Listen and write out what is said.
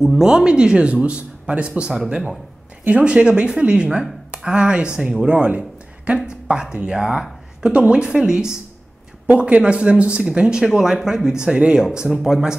O nome de Jesus para expulsar o demônio. E João chega bem feliz, não é? Ai, Senhor, olha, quero te partilhar que eu estou muito feliz, porque nós fizemos o seguinte, a gente chegou lá e proibiu, disse aí, ó, você não pode mais